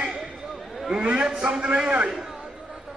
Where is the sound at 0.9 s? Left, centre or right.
Right.